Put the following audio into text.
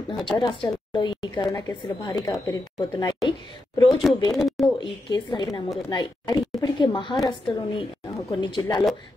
చాలా రాష్ట్రాల్లో ఈ కరోనా కేసులు భారీగా పెరిగిపోతున్నాయి. రోజు వేలల్లో ఈ కేసులు అనేవి నమోదవుతున్నాయి. అయితే ఇప్పటికే మహారాష్ట్రలోని కొన్ని జిల్లాల్లో